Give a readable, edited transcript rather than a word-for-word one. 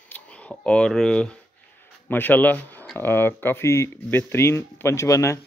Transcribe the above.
और माशाल्लाह काफ़ी बेहतरीन पंच बना है।